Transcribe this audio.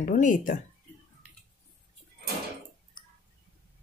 Bonita.